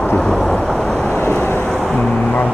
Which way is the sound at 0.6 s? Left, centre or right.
Centre.